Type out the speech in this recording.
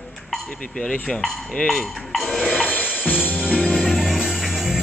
See preparation. Hey.